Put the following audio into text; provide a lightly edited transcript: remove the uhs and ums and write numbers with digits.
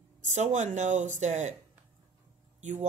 Someone knows that you